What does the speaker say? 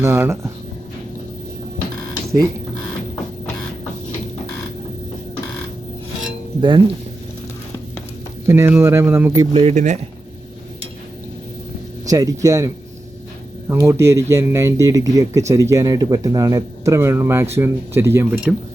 ന്നതാണ്. C, then പിന്നെ എന്ന് പറയുമ്പോൾ നമുക്ക് ഈ ബ്ലേഡിനെ ചരിക്കാനും അങ്ങോട്ട് ചരിക്കാനും 90 ഡിഗ്രി ഒക്കെ ചരിക്കാനായിട്ട് പറ്റുന്നതാണ്. എത്ര വേണം മാക്സിമം ചരിക്കാൻ പറ്റും.